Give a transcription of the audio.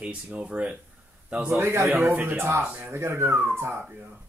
Casing over it. That was all Well, they got to go over the top, man. They got to go over the top, you know.